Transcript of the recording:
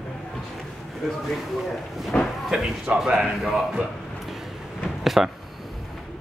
Technically you can start there and then go up, but it's fine.